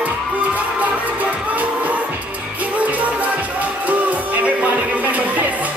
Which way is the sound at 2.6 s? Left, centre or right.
Right.